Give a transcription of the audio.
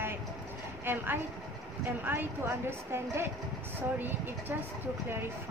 Am I to understand that? Sorry, it's just to clarify.